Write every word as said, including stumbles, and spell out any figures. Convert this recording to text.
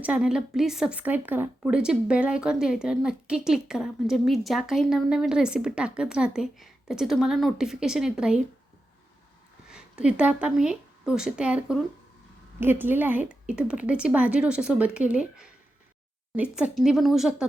चॅनलला please subscribe करा. पुढे जे बेल आयकॉन दिले त्याला नक्की क्लिक करा, म्हणजे मी ज्या काही नवनवीन रेसिपी टाकत राहते त्याचे तुम्हाला नोटिफिकेशन येत राहील. तर इथं आता मी डोसे तयार करून घेतलेले आहेत. इथे बटाट्याची भाजी डोशासोबत केली आणि चटणी बनवू शकता.